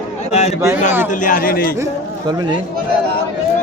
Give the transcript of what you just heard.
চলবে নি?